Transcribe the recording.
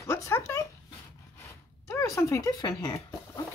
What's happening? There is something different here.